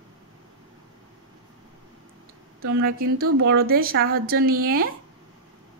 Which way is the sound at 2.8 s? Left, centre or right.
Right.